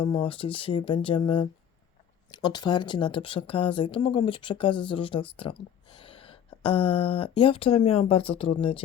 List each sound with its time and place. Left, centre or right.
0.0 s speech: centre